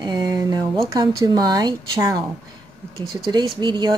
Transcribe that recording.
And welcome to my channel. Okay, so today's video